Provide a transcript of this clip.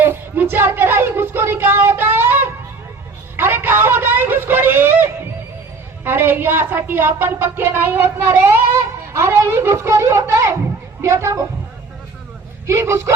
विचार करा, ही घुसखोरी का होत आहे? अरे, का होत आहे घुसखोरी? अरे, यासाठी आपण पक्के नाही होत ना रे. अरे, ही घुसखोरी होत आहे. ही घुसखोरी.